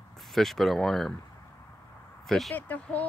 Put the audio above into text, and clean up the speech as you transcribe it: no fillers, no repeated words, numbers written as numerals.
Fish bit a worm. Fish. It bit the whole.